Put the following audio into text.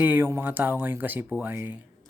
Yung mga tao ngayon kasi po ay